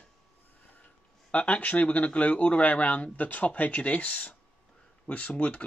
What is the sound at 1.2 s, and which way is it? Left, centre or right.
Speech, left.